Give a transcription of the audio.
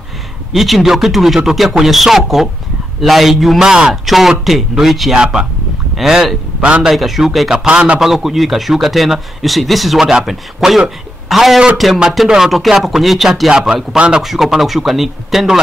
Hichi ndio kitu kilichotokea kwenye soko la Ijumaa chote, ndio hichi hapa. Panda ikashuka, ikapanda mpaka huko juu, ikashuka tena. You see, this is what happened. Kwa hiyo haya yote matendo yanayotokea hapa kwenye hii chart hapa, kupanda kushuka, kupanda kushuka, ni tendo la